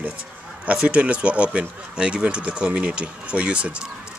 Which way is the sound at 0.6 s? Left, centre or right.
Right.